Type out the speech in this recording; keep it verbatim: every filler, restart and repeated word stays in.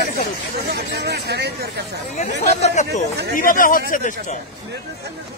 দরকার তো, কিভাবে হচ্ছে দেশটা?